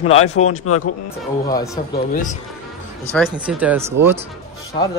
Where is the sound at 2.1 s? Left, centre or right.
Left.